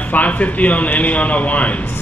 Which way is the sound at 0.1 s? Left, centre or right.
Left.